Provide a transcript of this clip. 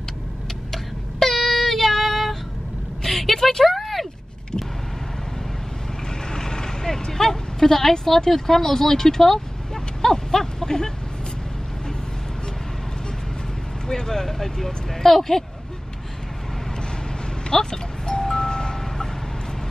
Booyah! It's my turn! Hi. For the iced latte with caramel, it was only $2.12? Yeah. Oh, wow. Okay. We have a deal today. Oh, okay. Awesome.